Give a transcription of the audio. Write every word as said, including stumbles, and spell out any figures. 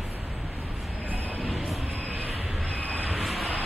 (no speech)